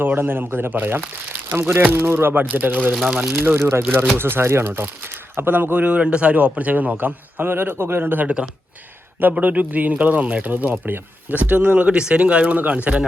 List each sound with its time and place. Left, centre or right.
0.0 s speech: right
1.5 s a man's voice: right
3.2 s a man's voice: right
9.4 s a man's voice: right
10.5 s a man's voice: right
11.9 s speech: right